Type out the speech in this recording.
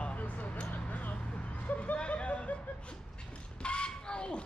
I feel so bad now. Exactly. Oh.